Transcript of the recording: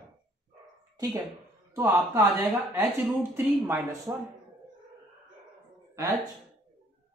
ठीक है, तो आपका आ जाएगा h root 3 minus 1, h।